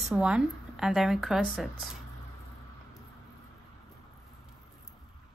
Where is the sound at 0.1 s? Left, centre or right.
Centre.